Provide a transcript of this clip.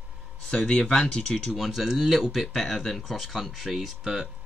So the Avanti 221's a little bit better than Cross Countries, but